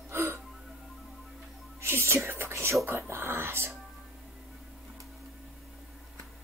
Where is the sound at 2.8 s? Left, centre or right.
Right.